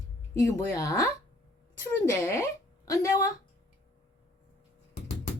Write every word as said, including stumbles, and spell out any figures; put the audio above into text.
이게 뭐야? True인데? 어, 내와.